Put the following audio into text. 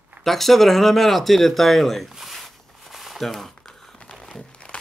Tak se vrhneme na ty detaily. Tak.